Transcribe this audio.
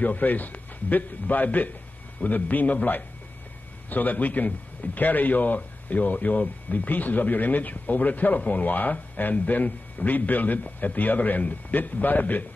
Your face bit by bit with a beam of light so that we can carry the pieces of your image over a telephone wire and then rebuild it at the other end, bit by bit.